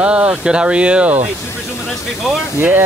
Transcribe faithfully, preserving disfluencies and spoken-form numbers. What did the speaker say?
Oh, good. How are you? Super Zoom with us before? Yeah.